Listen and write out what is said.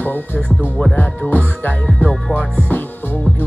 Focus, do what I do, Skype, no part see through you.